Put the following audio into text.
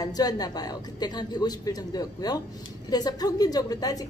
안 좋았나 봐요. 그때가 한 150불 정도였고요. 그래서 평균적으로 따지고.